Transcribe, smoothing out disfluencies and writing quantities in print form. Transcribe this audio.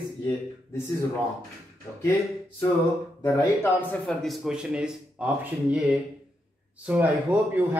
A. This is wrong. Okay, so the right answer for this question is option A. So I hope you have.